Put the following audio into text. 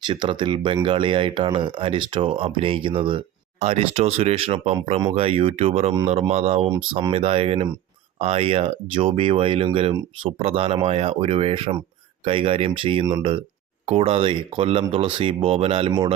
ചിത്രത്തിൽ ബംഗാളിയായിട്ടാണ് അരിസ്റ്റോ അഭിനയിക്കുന്നത്. അരിസ്റ്റോ സുരേഷിനൊപ്പം പ്രമുഖ യൂട്യൂബറും നിർമ്മാതാവും സംവിധായകനും ആയ ജോബി വയലുങ്കലും സുപ്രധാനമായ ഒരു വേഷം കൈകാര്യം ചെയ്യുന്നുണ്ട്. കൂടാതെ കൊല്ലം തുളസി, ബോബൻ ആലുംമൂടൻ.